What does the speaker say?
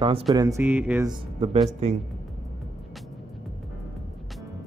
Transparency is the best thing.